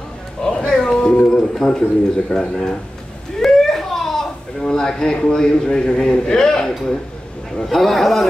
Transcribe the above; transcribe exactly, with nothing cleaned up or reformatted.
We're gonna do a little country music right now. Yeehaw! Everyone like Hank Williams? Raise your hand if you like Hank Williams. How about, how about